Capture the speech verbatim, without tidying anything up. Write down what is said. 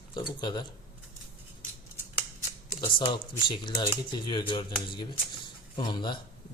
Bu da bu kadar. Bu da sağlıklı bir şekilde hareket ediyor gördüğünüz gibi. Bunun da.